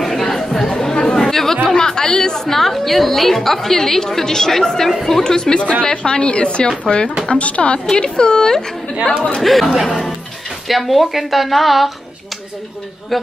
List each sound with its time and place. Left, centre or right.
0.0 s chatter: centre
1.7 s a woman's voice: centre
5.6 s a woman's voice: left
7.9 s a woman's voice: left
9.4 s a woman's voice: centre
13.1 s a woman's voice: centre